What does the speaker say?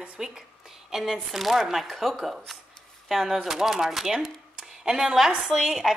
This week. And then some more of my cocos. Found those at Walmart again. And then lastly, I